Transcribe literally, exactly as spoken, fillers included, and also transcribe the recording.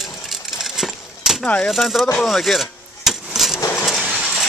No, ella está entrando por donde quiera.